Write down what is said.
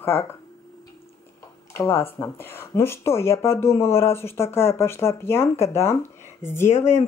Классно. Ну что, я подумала, раз уж такая пошла пьянка, да, сделаем.